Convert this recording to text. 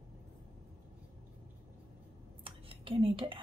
I think I need to